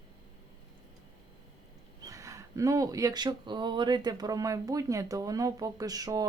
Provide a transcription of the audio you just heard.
Ну, якщо говорити про майбутнє, то воно поки що.